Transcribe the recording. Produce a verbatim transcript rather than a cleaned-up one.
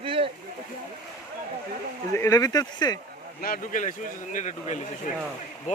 এই যে এটার ভিতরে দিছে। না, ঢুকে লাইছে, ওই যে নেটে ঢুকে লাইছে। হ্যাঁ।